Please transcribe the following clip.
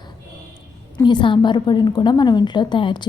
ఈ సాంబారు పొడిని కూడా మనం ఇంట్లో తయారు.